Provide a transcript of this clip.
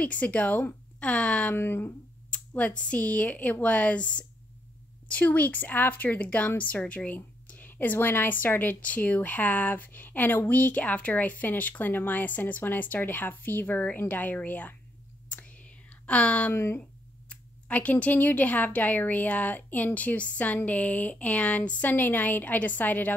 Weeks ago, let's see, it was 2 weeks after the gum surgery is when I started to have, and a week after I finished clindamycin is when I started to have fever and diarrhea. I continued to have diarrhea into Sunday, and Sunday night I decided I